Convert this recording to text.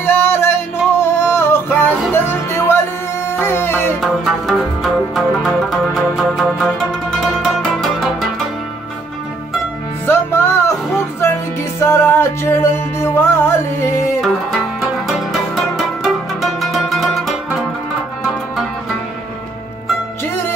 یارۍ نو خندل دي ولې؟ زما خوږ زړګي سره چړل دي ولې؟ چیرې.